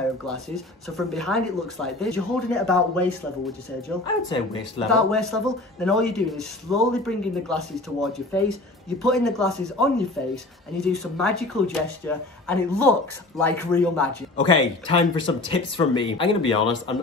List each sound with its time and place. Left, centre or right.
0.8 s speech: centre
4.0 s speech: centre
4.8 s speech: centre
14.6 s speech: centre